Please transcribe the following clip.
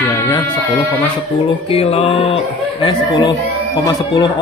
Hasilnya 10,10 kilo. 10,10.